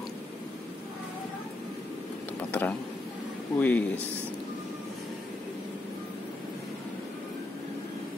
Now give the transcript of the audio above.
Tempat terang. Wis.